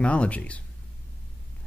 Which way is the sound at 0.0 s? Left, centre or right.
Left.